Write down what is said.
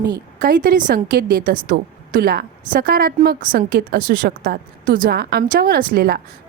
काहीतरी संकेत देत असतो. तुला सकारात्मक संकेत असू शकतात. तुझा आमच्यावर असलेला.